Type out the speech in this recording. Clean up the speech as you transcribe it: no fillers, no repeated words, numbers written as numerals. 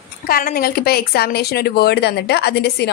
കാരണം നിങ്ങൾക്കിപ്പോൾ എക്സാമിനേഷൻ ഒരു വേർഡ് തന്നിട്ട് അതിന്റെ